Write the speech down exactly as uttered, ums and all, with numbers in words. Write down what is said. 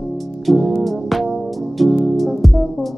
(no speech)